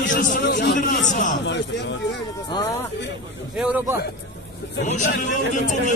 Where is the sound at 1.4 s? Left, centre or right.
Left.